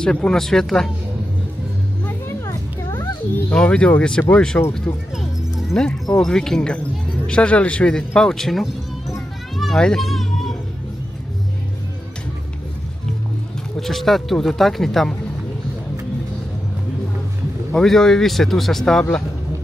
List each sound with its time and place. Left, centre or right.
0.0 s a man's voice: centre
2.0 s children playing: left
3.5 s a man's voice: centre
4.9 s speech: left
5.7 s a man's voice: centre
9.6 s children playing: centre
13.7 s speech: centre
17.7 s speech: centre